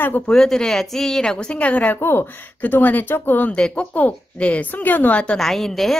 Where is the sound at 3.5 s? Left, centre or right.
Left.